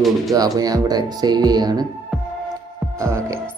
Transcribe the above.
കൊടുക്കുക. അപ്പോൾ ഞാൻ ഇവിടെ സേവ് ചെയ്യുകയാണ്. ഓക്കെ.